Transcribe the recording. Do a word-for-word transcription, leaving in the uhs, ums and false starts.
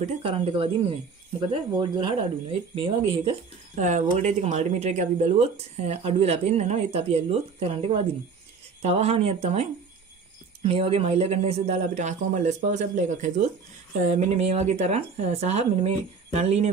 අපිට කරන්ට් එක වදින්නේ නැහැ. මොකද වෝල්ට් දොළහට අඩු වෙනවා. ඒත් මේ වගේ එකක වෝල්ටේජ් එක මල්ටිමීටර් එකේ අපි බැලුවොත් අඩු වෙලා පෙන්නනවා. ඒත් අපි ඇල්ලුවොත් කරන්ට් එක වදිනවා. තව හානියක් තමයි මේ වගේ මයිලර් කන්ඩෙන්සර් දාලා අපි ට්‍රාන්ස්ෆෝමර් ලෙස් පවර් සප්ලයි එකක් හැදුවොත් මෙන්න මේ වගේ තරම් සහ මෙන්න මේ නන් ලීනියර්.